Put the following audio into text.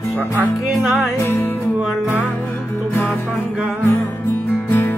Sa akin ay walang tumatanggap.